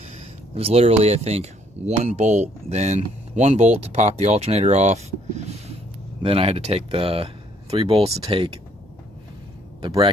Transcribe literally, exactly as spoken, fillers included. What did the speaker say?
It was literally, I think, one bolt, then one bolt to pop the alternator off. Then I had to take the three bolts to take the bracket.